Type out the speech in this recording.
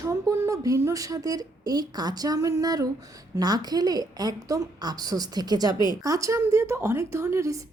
সম্পূর্ণ ভিন্ন স্বাদের এই কাঁচা আমের নাড়ু না খেলে একদম আফসোস থেকে যাবে। কাঁচা আম দিয়ে তো অনেক ধরনের রেসিপি।